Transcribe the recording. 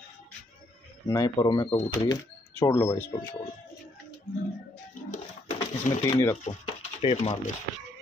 नए परों में कबूतरी है। छोड़ लो भाई इसको भी छोड़ लो, इसमें 3 ही रखो, टेप मार लो इसको।